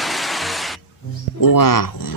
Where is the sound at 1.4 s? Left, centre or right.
Left.